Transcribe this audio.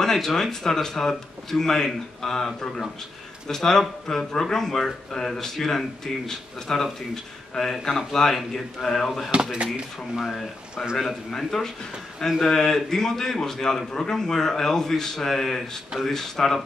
When I joined, Stardust had two main programs. The startup program, where the student teams, the startup teams, can apply and get all the help they need from relative mentors. And Demo Day was the other program where all these startup